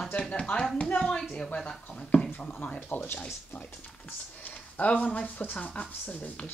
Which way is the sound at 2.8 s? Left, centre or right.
Left.